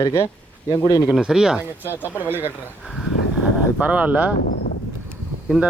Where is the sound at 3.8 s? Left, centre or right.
Right.